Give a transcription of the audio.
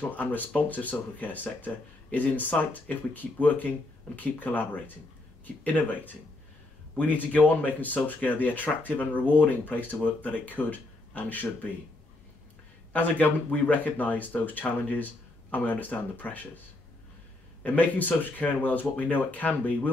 And responsive social care sector is in sight if we keep working and keep collaborating, keep innovating. We need to go on making social care the attractive and rewarding place to work that it could and should be. As a government, we recognise those challenges and we understand the pressures. In making social care in Wales what we know it can be, we